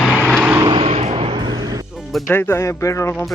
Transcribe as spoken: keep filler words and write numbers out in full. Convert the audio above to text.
તો બધાય તો અહીંયા પેટ્રોલ પંપે.